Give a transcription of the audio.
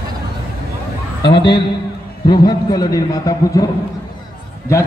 আমাদের প্রভাত কলোনির মাতা পুজো, যার।